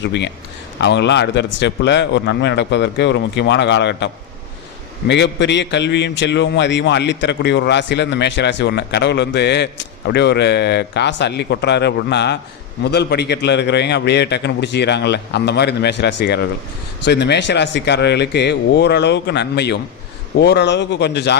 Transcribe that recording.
இருப்பீங்க. அவங்கெல்லாம் அடுத்தடுத்த ஸ்டெப்பில் ஒரு நன்மை நடப்பதற்கு ஒரு முக்கியமான காலகட்டம். மிகப்பெரிய கல்வியும் செல்வமும் அதிகமாக அள்ளித்தரக்கூடிய ஒரு ராசியில் இந்த மேஷராசி ஒன்று. கடவுள் வந்து அப்படியே ஒரு காசை அள்ளி கொட்டுறாரு அப்படின்னா முதல் படிக்கட்டில் இருக்கிறவங்க அப்படியே டக்குன்னு பிடிச்சிக்கிறாங்கல்ல, அந்த மாதிரி இந்த மேஷராசிக்காரர்கள். ஸோ இந்த மேஷராசிக்காரர்களுக்கு ஓரளவுக்கு நன்மையும் ஓரளவுக்கு கொஞ்சம்.